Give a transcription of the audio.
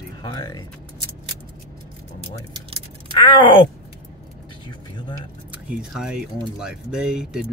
High on life. Ow! Did you feel that? He's high on life. They did.